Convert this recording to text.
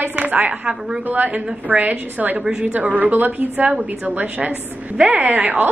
Slices. I have arugula in the fridge, so like a prosciutto arugula pizza would be delicious. Then I